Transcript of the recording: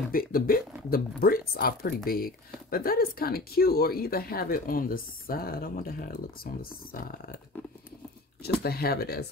The Brits are pretty big, but that is kind of cute. Or either have it on the side. I wonder how it looks on the side. Just to have it as